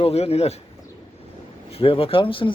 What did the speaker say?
Oluyor neler. Şuraya bakar mısınız?